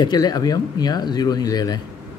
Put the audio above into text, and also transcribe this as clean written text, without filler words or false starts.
चले अभी हम यहाँ ज़ीरो नहीं ले रहे हैं।